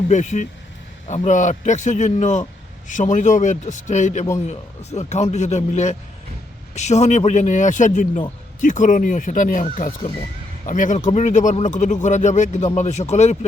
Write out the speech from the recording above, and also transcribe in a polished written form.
বেশি। আমরা ট্যাক্সের জন্য সমন্বিতভাবে স্টেট এবং কাউন্টির সাথে মিলে সহনীয় পর্যায়ে নিয়ে আসার জন্য কী করণীয় সেটা নিয়ে আমি কাজ করব। আমি এখন কমিটি দিতে পারবো না কতটুকু করা যাবে, কিন্তু আমাদের সকলের।